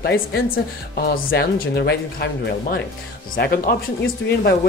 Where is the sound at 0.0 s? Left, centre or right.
Left.